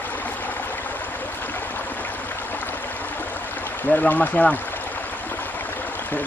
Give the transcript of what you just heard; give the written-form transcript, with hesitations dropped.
Lihat bang masnya bang. Lihat.